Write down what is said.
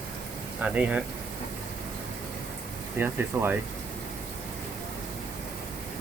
นี่ฮะ เนื้อสวยๆ